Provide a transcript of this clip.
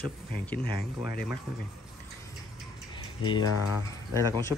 Sub hàng chính hãng của ADMAX quý vị. Thì đây là con sub.